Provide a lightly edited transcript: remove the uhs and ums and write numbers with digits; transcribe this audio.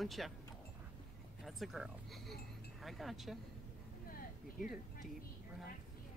You? That's a girl. I gotcha. You can do it. Deep breath.